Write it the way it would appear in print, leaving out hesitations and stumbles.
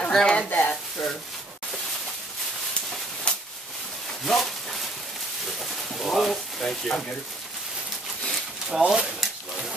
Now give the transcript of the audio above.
I've had that for. No. Thank you. I get it. Salt.